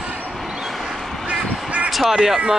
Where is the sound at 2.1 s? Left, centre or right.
Centre.